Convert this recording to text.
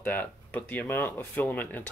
That, but the amount of filament and